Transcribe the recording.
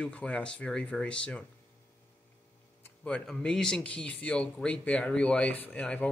Class very, very soon. But amazing key feel, great battery life, and I've